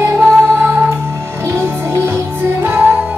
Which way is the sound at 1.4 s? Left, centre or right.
Right.